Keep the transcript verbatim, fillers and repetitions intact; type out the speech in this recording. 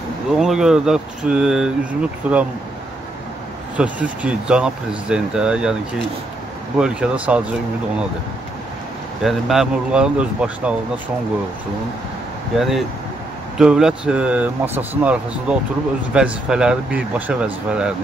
Ona görə də üzümü tuturam sözsüz ki, cənab prezidentə, yəni ki, bu ölkədə sadəcə ümid onadır. Yəni məmurların öz başınalığına son qoyulsun. Yəni dövlət masasının arxasında oturub öz vəzifələrini, birbaşa vəzifələrini.